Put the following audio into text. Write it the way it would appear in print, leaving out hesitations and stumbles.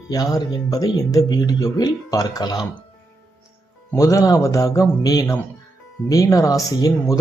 யார் என்பதை இந்த வீடியோவில் பார்க்கலாம். முதலாவதாக மீனம். மீன ராசியின் முதல்